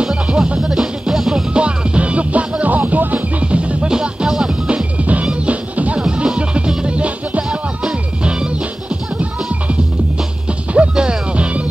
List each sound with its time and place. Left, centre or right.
0.0 s music: centre
0.6 s music: centre
10.7 s music: centre